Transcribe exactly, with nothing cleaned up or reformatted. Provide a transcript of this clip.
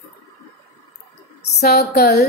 Circle.